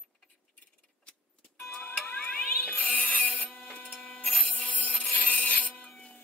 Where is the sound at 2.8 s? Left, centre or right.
Left.